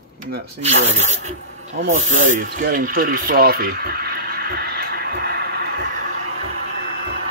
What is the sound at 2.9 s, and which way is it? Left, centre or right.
Speech, right.